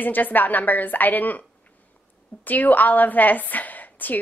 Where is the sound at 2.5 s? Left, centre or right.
Left.